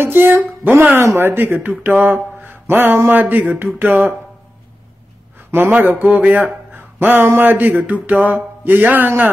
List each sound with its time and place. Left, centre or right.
0.0 s speech: right
5.5 s speech: right